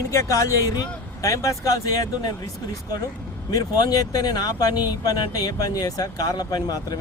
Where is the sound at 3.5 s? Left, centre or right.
Left.